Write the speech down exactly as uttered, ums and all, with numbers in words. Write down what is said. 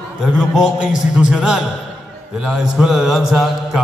Del grupo institucional de la Escuela de Danza.